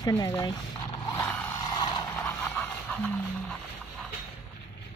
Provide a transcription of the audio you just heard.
Ya guys.